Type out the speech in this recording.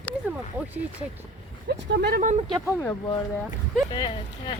Ne zaman o şeyi çek. Hiç kameramanlık yapamıyor bu arada ya. B, T.